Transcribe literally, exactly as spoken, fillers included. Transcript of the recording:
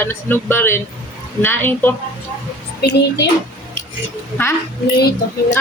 Nasinugba rin. Kinain ko. Pinito yun. Ha? Pinito.